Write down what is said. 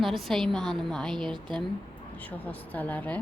Bunları Sayime Hanım'a ayırdım. Şu hostaları.